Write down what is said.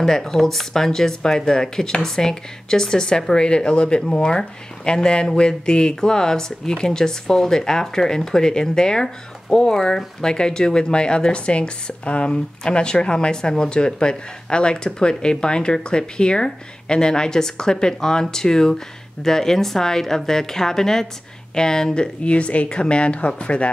That holds sponges by the kitchen sink, just to separate it a little bit more. And then with the gloves, you can just fold it after and put it in there, or like I do with my other sinks, I'm not sure how my son will do it, but I like to put a binder clip here, and then I just clip it onto the inside of the cabinet and use a command hook for that.